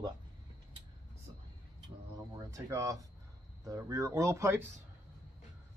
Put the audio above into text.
Up. So we're going to take off the rear oil pipes.